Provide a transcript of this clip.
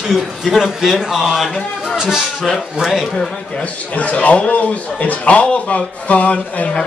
You're gonna bid on to strip Ray. My guests, it's all about fun and having.